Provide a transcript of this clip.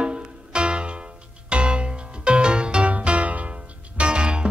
(no speech)